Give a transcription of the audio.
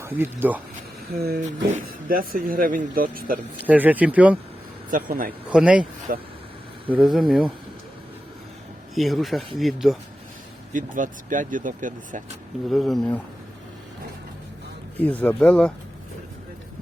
Від до. Від 10 гривень до 14. Це вже чемпіон? Це хоней. Хоней? Так. Зрозумів. І груша від до. Від 25 до 50. Зрозумів. Ізабела.